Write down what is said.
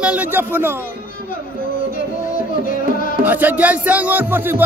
Mel ni jàpp na. Aca Gueye Senghor Petit.